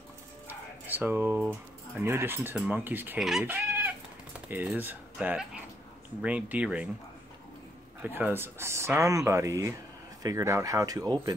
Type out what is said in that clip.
So, a new addition to Monkey's cage is that D-ring, because somebody figured out how to open.